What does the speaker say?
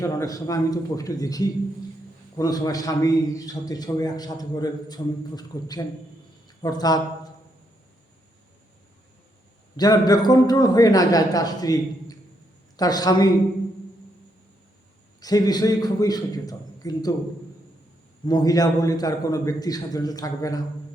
অনেক সময় আমি তো পোস্টে দেখি, কোনো সময় স্বামীর সাথে ছবি একসাথে করে ছবি পোস্ট করছেন, অর্থাৎ যেন বেকন্ট্রোল হয়ে না যায় তার স্ত্রী, তার স্বামী সেই বিষয়ে খুবই সচেতন। কিন্তু মহিলা বলে তার কোনো ব্যক্তি স্বাধীনতা থাকবে না।